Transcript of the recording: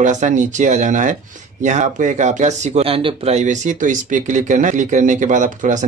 थोड़ा सा नीचे आ जाना है। यहाँ आपको एक आपका secure and privacy, तो इस पर क्लिक करना है। क्लिक करने के बाद आपको थोड़ा सा